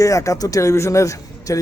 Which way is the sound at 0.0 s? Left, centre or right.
Left.